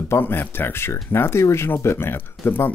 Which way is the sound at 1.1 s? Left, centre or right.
Left.